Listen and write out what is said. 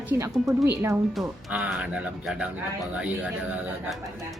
Cik nak kumpul duit lah untuk Ah, dalam cadang ni lepas raya ada.